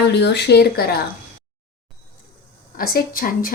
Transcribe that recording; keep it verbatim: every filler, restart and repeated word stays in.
Video share करा. असे छान छान.